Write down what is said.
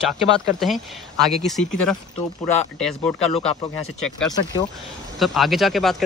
जाके बात करते हैं आगे की सीट की तरफ, तो पूरा डैशबोर्ड का लुक आप लोग यहाँ से चेक कर सकते हो। तो अब आगे जाके बात करते